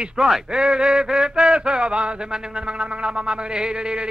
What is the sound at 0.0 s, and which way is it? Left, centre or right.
Speech, centre.